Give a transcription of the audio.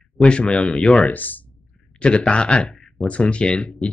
为什么要用 yours？这个答案我从前已。